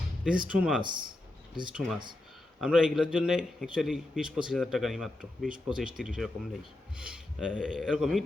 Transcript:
This is too much, this is too much. আমরা এগুলোর জন্যে অ্যাকচুয়ালি 20-25 হাজার টাকা নিই মাত্র, 20, 25, 30 এরকম নেই, এরকমই।